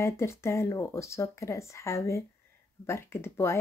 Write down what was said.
Dartaan oo soo kara asxaabe bar kadib waaye.